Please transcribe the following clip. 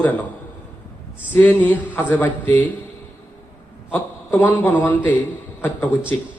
Elo. Siyeni hajebatte hottoman Bonobhante hosto gocche.